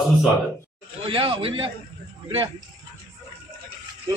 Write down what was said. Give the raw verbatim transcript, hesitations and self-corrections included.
स्वागत. या वहिनी, या. इकडे या.